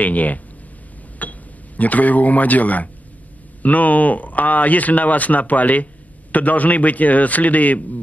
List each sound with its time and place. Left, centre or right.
0.0 s speech: left
1.2 s a sound: left
1.8 s speech: left